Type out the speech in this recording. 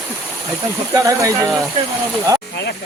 काढायला पाहिजे.